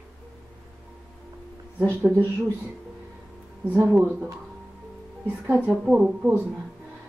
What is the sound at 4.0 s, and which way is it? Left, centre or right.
Speech, right.